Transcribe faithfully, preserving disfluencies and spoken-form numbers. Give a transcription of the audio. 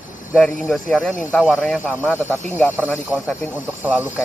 Dari Indosiarnya minta warnanya sama, tetapi nggak pernah dikonsepin untuk selalu kayak.